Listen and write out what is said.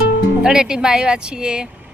તળેટીમાં આવ્યા છીએ.